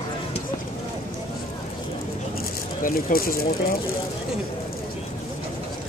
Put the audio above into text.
That new coach isn't working out?